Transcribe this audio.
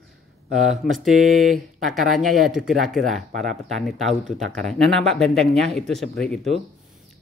Mesti takarannya ya dikira-kira, para petani tahu itu takarannya. Nah, nampak bentengnya itu seperti itu.